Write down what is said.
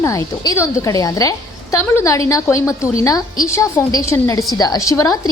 ಆಯಿತು. ಇದೊಂದು ಕಡೆ ಆದ್ರೆ, ತಮಿಳುನಾಡಿನ ಕೊಯಮತ್ತೂರಿನ ಈಶಾ ಫೌಂಡೇಶನ್ ನಡೆಸಿದ ಶಿವರಾತ್ರಿ.